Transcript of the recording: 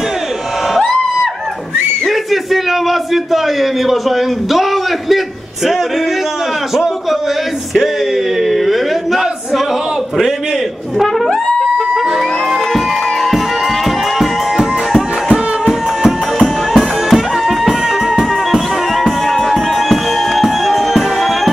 І з весіллям вас вітаємо і бажаємо довгих літ! Це привіт наш Буковинський! Ви від нас його прийміть!